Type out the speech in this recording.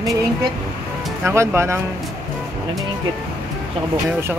May ingkit. Nang kuan ba nang Lami ingkit. Sa kabo. May usa.